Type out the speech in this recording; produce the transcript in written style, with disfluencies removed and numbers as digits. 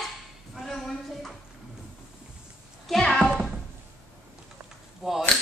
I don't want to. Get out. Why?